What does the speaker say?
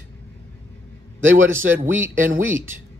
They would have said wheat and wheat.